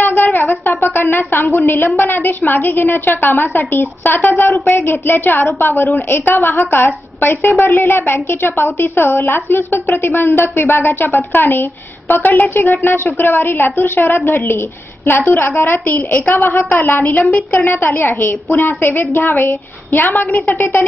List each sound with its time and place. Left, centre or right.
0.0 s a woman's voice: left
17.6 s a woman's voice: left
20.5 s speech: left